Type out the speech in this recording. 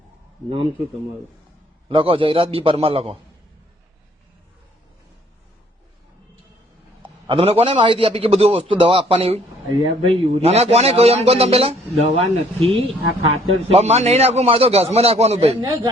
નામ શું તમારું? લખો, જયરાજ બી પરમાર લખો. આ તમને કોને માહિતી આપી કે બધું વસ્તુ દવા આપવાની એવી? અલ્યા ભાઈ, યુરિયા. મને કોને કહ્યું એમ કોણ તમે પેલા? દવા નથી, આ ખાતર છે. પણ મારે નહીં નાખવું, મારે તો ઘાસમાં નાખવાનું ભાઈ.